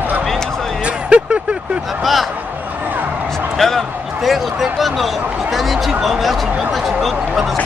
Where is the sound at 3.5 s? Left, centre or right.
Centre.